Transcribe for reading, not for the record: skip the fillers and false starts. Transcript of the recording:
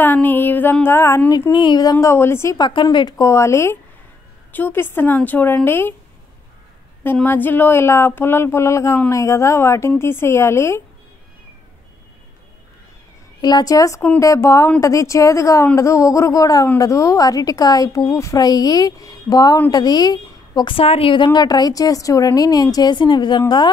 దాన్ని ఈ విధంగా అన్నిటినీ ఈ విధంగా ఒలిచి పక్కన పెట్టుకోవాలి. చూపిస్తున్నాను చూడండి. దాని మధ్యలో ఇలా పుల్లలు పుల్లలుగా ఉన్నాయి కదా, వాటిని తీసేయాలి. ఇలా చేసుకుంటే బాగుంటుంది, చేదుగా ఉండదు, ఒగురు కూడా ఉండదు. అరటికాయ పువ్వు ఫ్రై బాగుంటుంది. ఒకసారి ఈ విధంగా ట్రై చేసి చూడండి నేను చేసిన విధంగా.